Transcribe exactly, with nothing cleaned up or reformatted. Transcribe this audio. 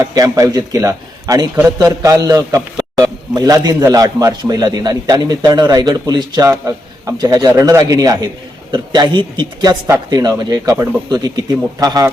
Camp आयोजित केला. आणि खरं तर काल अ, कप- महिला दिन झाला, आठ मार्च महिला दिन, आणि त्यानिमित्तानं रायगड पोलीसच्या अ, आमच्या ह्या ज्या रणरागिणी आहेत, तर त्याही तितक्याच ताकदीनं, म्हणजे एक आपण बघतो की किती मोठा हा.